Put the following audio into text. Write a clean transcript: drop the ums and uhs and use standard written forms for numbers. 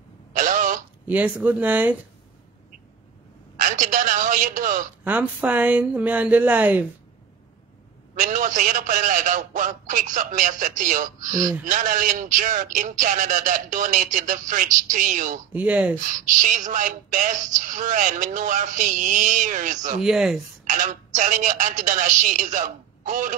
Hello? Yes, good night. Auntie Donna, how you do? I'm fine. Me on the live. Me know, so you're not on the live. I want quick something I said to you. Yeah. Nana Lynn Jerk in Canada that donated the fridge to you. Yes. She's my best friend. Me know her for years. Yes. And I'm telling you, Auntie Donna, she is a good